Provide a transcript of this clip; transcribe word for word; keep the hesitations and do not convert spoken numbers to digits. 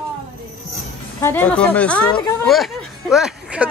Cadê meu começou. Ah, Ué, ué, cadê?